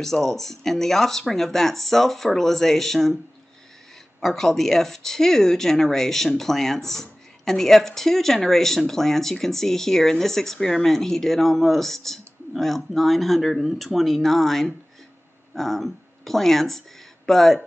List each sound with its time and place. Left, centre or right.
0.0 s speech: centre
4.2 s speech: centre